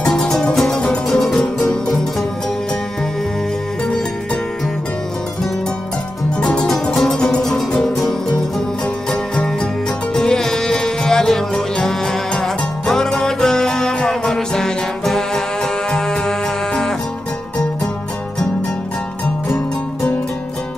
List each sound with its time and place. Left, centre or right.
0.0 s music: centre
6.4 s music: centre
6.7 s music: centre